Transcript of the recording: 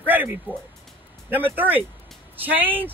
Credit report. Number three, change